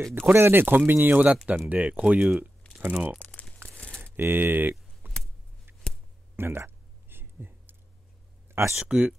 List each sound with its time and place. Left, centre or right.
0.1 s speech: right
3.2 s crumpling: left
4.0 s typing: right
6.3 s a sound: right
8.5 s a sound: right
8.8 s speech: right